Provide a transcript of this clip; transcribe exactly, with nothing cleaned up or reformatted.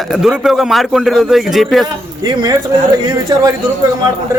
ದುರುಪಯೋಗ ಮಾಡಿಕೊಂಡಿರೋದು ಈಗ G P S. ಈ ಮೇಟ್ಸ್ ಈ ವಿಚಾರವಾಗಿ ದುರುಪಯೋಗ ಮಾಡ್ಕೊಂಡ್ರೆ.